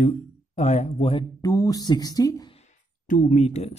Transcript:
आया वो है 262 मीटर्स।